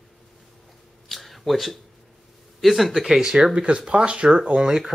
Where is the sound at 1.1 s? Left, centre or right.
Centre.